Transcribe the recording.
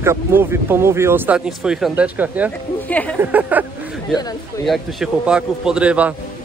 Pomówi o ostatnich swoich randeczkach, nie? Nie. Jak tu się chłopaków podrywa.